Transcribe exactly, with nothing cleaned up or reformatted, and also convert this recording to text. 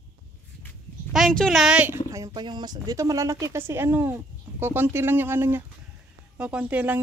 Tayong chulay. Ayun pa yung mas, dito malalaki kasi ano, kukonti lang yung ano niya. Kukonti lang.